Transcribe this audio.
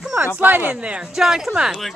Come on, slide in there. John, come on.